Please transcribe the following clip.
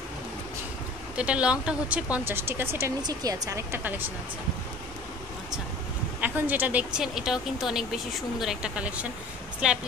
তো এটা লংটা হচ্ছে 50, ঠিক আছে। এটার নিচে কি আছে? আরেকটা কালেকশন আছে। আচ্ছা, এখন যেটা দেখছেন এটাও কিন্তু অনেক বেশি সুন্দর একটা কালেকশন, স্ল্যাব।